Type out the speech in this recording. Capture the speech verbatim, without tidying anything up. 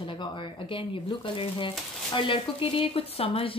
लगा। और अगेन ये ब्लू कलर है और लड़कों के लिए कुछ समझ।